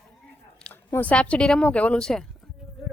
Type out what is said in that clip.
હું સાપસીડી રમો કે ઓલું છે?